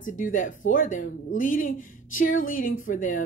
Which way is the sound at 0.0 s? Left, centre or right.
Left.